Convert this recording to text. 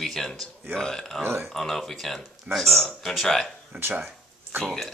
Weekend. Yeah, but really? I don't know if we can. Nice. So, gonna try. Gonna try. Cool.